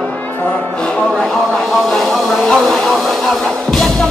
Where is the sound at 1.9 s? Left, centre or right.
Centre.